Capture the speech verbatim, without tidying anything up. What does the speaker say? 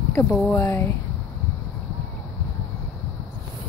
Good boy.